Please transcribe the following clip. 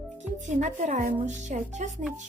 В кінці натираємо ще часничок.